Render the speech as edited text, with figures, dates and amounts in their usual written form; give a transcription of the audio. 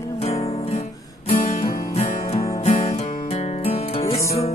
Mundo. Es